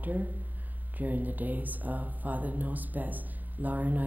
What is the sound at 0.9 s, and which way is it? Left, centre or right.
A woman's voice, right.